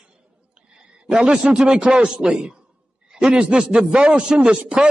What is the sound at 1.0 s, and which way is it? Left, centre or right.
A man's voice, centre.